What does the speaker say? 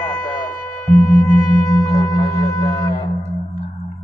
Ta, khôthai liata.